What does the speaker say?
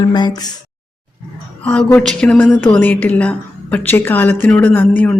Max. ആഘോഷിക്കണമെന്ന് തോന്നിയിട്ടില്ല. പക്ഷേ കാലത്തിനോട് നന്ദിയുണ്ട്.